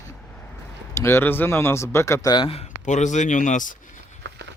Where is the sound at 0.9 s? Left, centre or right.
Left.